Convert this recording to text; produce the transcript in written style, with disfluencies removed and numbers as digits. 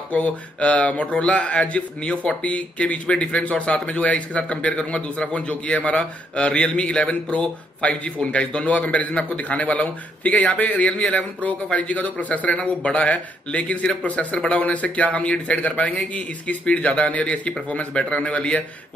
आपको Motorola Edge Neo 40 के बीच में डिफरेंस और साथ में जो है इसके साथ कंपेयर करूंगा दूसरा फोन जो कि है हमारा Realme 11 Pro 5G phone का। इस दोनों का कंपैरिजन मैं आपको दिखाने वाला हूं, ठीक है। यहाँ पे Realme 11 Pro का 5G का जो प्रोसेसर है ना वो बड़ा है, लेकिन सिर्फ प्रोसेसर बड़ा होने से क्या हम ये डिसाइड कर पाएंगे कि इसकी स्पीड ज्यादा आने वाली है, इसकी परफॉर्मेंस बेटर आने वाली है?